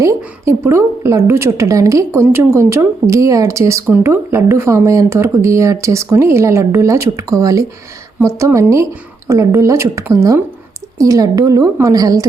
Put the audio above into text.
ఇప్పుడు లడ్డు చుట్టడానికి కొంచెం కొంచెం గీ యాడ్ చేసుకుంటూ లడ్డు ఫామ్ అయ్యేంత వరకు గీ యాడ్ చేసుకొని ఇలా లడ్డూలా చుట్టుకోవాలి. మొత్తం అన్నీ లడ్డూలా చుట్టుకుందాం. ఈ లడ్డూలు మన హెల్త్.